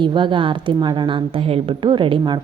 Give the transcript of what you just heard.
ಇವಾಗ ಆರತಿ ಮಾಡೋಣ ಅಂತ ಹೇಳಿಬಿಟ್ಟು ರೆಡಿ.